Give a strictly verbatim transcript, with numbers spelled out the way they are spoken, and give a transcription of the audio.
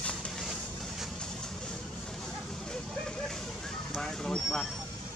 បែរក្រោយបាត់។